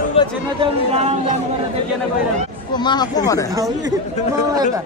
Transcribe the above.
को मामा को भने?